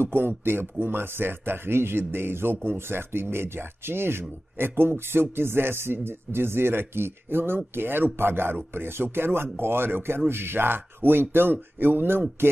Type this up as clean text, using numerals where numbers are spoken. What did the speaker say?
Com o tempo com uma certa rigidez ou com um certo imediatismo, é como se eu quisesse dizer aqui, eu não quero pagar o preço, eu quero agora, eu quero já. Ou então, eu não quero.